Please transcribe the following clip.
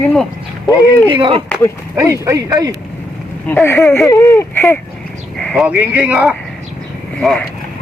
Mo. Oh, gingging oh. Ay, ay, ay. Oh, gingging oh. Oh.